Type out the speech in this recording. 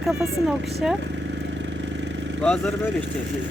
Kafasını okşa. Bazıları böyle işte.